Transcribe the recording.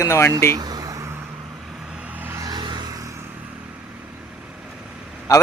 വണ്ടി.